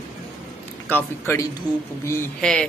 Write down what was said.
काफ़ी कड़ी धूप भी है।